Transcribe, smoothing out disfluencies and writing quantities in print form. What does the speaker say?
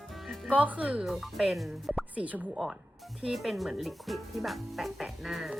ก็คือเป็นสีชมพูอ่อนที่เป็นเหมือน liquid ที่แบบแปะแปะหน้า